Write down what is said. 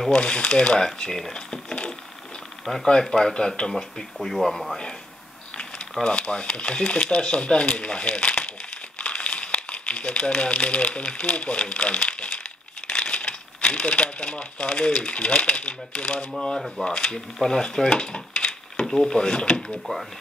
Huomiset eväät siinä. Vähän kaipaa jotain tuommoista pikkujuomaa ja kalapaistossa. Sitten tässä on tän illan herkku, mikä tänään menee tuonne Tuuporin kanssa. Mitä täältä mahtaa löytyä? Hätäisimmät jo varmaan arvaakin. Panas toi Tuupori tuohon mukaan.